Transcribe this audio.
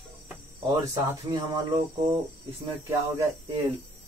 और साथ में हम लोग को इसमें क्या हो गया, एल।